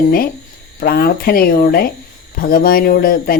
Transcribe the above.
തന്നെ പ്രാർത്ഥനയോടെ ഭഗവാനോട്.